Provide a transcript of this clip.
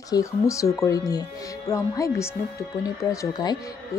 সেইসমূহ চুৰ কৰি নিয়ে। ব্ৰহ্মাই বিষ্ণুক টোপনিৰ পৰা জগাই।